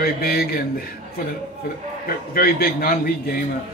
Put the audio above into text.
Very big and for the very big non-league game.